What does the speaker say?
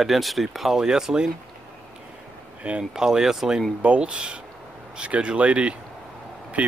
Density polyethylene and polyethylene bolts, Schedule 80 P.